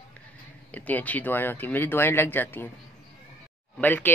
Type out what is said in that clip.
इतनी अच्छी दुआएं होती हैं, मेरी दुआएं लग जाती हैं। बल्कि।